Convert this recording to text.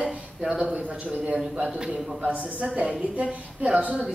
Però dopo vi faccio vedere ogni quanto tempo passa il satellite, però sono